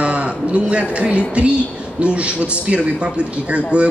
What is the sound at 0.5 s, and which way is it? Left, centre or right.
A man's voice, right.